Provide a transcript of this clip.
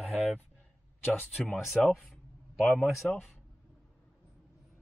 Have just to myself, by myself.